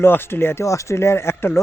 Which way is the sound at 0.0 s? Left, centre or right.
Left.